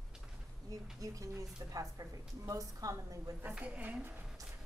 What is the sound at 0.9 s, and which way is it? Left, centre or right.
A woman's voice, right.